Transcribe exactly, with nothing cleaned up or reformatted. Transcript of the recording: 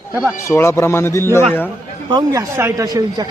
हे बा. सोळा प्रमाणे दिलेलं आहे या. पाहून घ्या साईटा शेळीच्या.